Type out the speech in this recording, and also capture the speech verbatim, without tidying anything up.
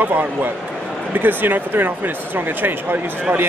Artwork. Because, you know, for three and a half minutes, it's not going to change. It uses hardly.